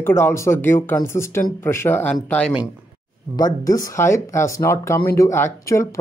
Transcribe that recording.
Could also give consistent pressure and timing. But this hype has not come into actual